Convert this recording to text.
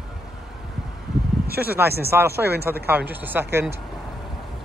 It's just as nice inside. I'll show you inside the car in just a second.